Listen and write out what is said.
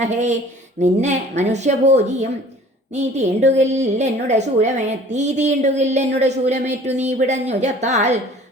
നിന്നെ മനുഷ്യഭോജിയും നീ തീണ്ടുകില്ലെന്നുടെ ശൂലമേ, തീ തീണ്ടുകില്ലെന്നുടെ ശൂലമേറ്റു നീ പിടഞ്ഞു ചത്താൽ.